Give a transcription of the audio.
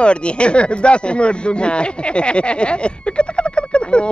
मोड़ दी। 10 ही मोड़ दूंगी।